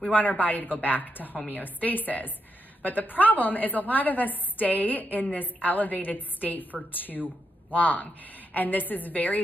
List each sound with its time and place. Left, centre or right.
0.1 s a woman's voice: left